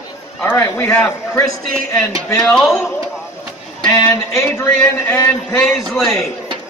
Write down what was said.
All right, we have Christy and Bill and Adrian and Paisley.